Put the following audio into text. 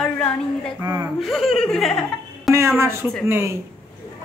রানী দেখো। আমার সুখ নেই।